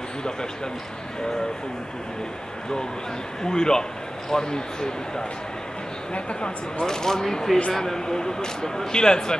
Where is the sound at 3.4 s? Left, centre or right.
Left.